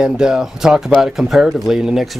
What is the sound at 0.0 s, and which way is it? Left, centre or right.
Speech, centre.